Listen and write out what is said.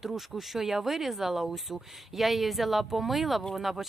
Петрушку, що я вирізала усю, я її взяла, помила, бо вона